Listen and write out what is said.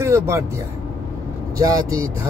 में बांट दिया है, जाति, धर्म।